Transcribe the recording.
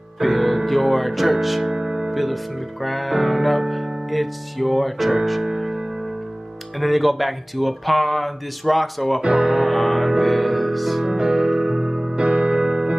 Build your church, build it from the ground up, it's your church. And then they go back into upon this rock, so upon this.